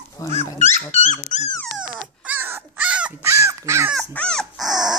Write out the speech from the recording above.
Vor allem bei den schwarzen Welpen sieht man die Glänzen.